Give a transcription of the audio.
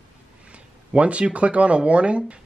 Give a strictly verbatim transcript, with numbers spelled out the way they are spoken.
Once you click on a warning,